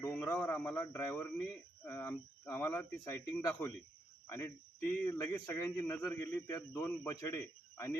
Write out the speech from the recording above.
डोंगरावर आम्हाला ड्रायव्हरनी आम्हाला ती सायटिंग दाखवली आणि ती लगेच सगळ्यांची नजर गेली. त्यात दोन बछडे आणि.